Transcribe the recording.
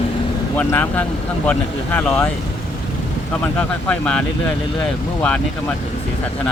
มวลน้ำข้างบนน่ะคือ 500 ก็มันก็ค่อยๆมาเรื่อยๆเรื่อยๆเมื่อวานนี้ก็มาถึงศรีสัชนา